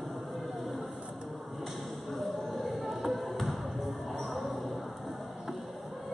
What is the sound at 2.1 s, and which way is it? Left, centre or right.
Basketball bounce, centre.